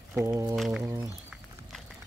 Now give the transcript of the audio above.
Po.